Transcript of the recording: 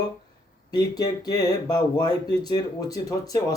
পিকেকে বা ওয়াইপিজির উচিত হচ্ছে।